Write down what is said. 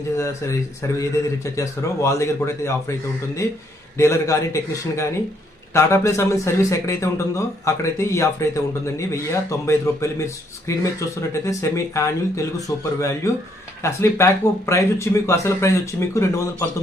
Service ఏదైతే recharge చేస్తారో వాళ్ళ దగ్గర కూడా అయితే ఆఫర్ అయితే ఉంటుంది. డీలర్ కానీ టెక్నీషియన్ కానీ టాటా ప్లే సంబంధించిన సర్వీస్ ఎక్కడైతే ఉంటుందో అక్కడైతే ఈ ఆఫర్ అయితే ఉంటుందండి. 1095 రూపాయలు. మీరు స్క్రీన్ మీద చూస్తున్నట్టయితే semi annual Telugu super value. అసలు ఈ ప్యాక్ ప్రైస్ వచ్చి మీకు అసలు ప్రైస్ వచ్చి మీకు 219.